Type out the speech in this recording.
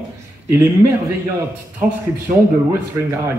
et les merveilleuses transcriptions de Wuthering Heights.